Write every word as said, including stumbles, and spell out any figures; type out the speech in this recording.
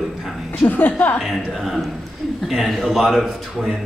Pounding each other. And um, and a lot of twins.